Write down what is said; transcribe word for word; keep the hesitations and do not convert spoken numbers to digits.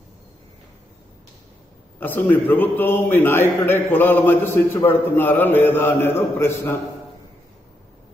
అసలు మీ ప్రభుత్వం, మీ నాయకుడే కులాల మధ్య స్విచ్ పెడుతున్నారా లేదా అనేది ఒక ప్రశ్న.